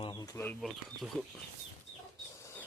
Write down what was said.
Warahmatullahi wabarakatuh.